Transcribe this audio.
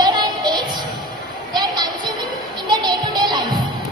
And age they are consuming in the day-to-day life.